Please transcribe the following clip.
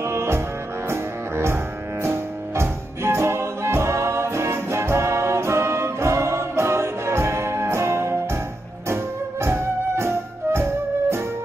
Before the morning, the powder blown by the rainbow.